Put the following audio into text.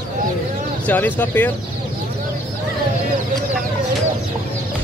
40 का पेयर।